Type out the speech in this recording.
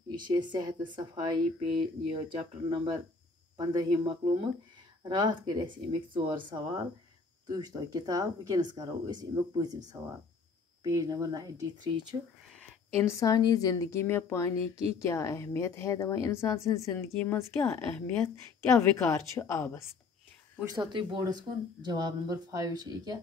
یہِ چھِ اَسہِ صحت تہٕ صفایی یہِ چیپٹر نمبر 15 مۄکلومُت۔ راتھ کٔرۍ اَسہِ اَمِکۍ ژور سوال۔ تُہۍ وٕچھتو کِتاب، وٕنکیٚنَس کَرو أسۍ اَمیُک پوٗنٛژِم سوال۔ پیج نمبر 93 چھُ، انسانی زندگی میں پانی کی کیا اہمیت ہے؟ دَپان اِنسان سٕنٛزِ زندگی منٛز کیٛاہ اہمیت، کیٛاہ وِکار چھُ آبَس؟ وٕچھتو تُہۍ بورڈَس کُن، جواب نمبر 5 چھُ یہِ کیٛاہ؟